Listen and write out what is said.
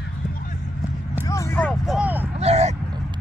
Yo, we need a ball.